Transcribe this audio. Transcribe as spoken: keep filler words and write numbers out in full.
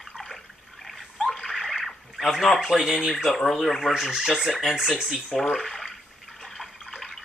I've not played any of the earlier versions, just the N sixty-four.